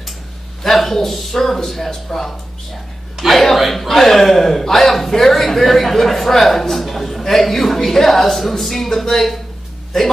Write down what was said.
That whole service has problems. Yeah, right. I have very, very good friends at UPS who seem to think they